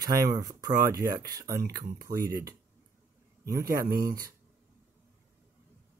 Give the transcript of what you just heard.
Time of projects uncompleted. You know what that means?